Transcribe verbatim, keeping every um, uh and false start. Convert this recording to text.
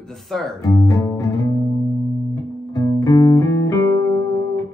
The third.